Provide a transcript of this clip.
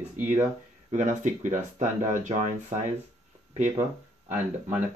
It's either we're gonna stick with a standard drawing size paper and